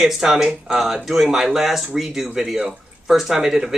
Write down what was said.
It's Tommy, doing my last redo video. First time I did a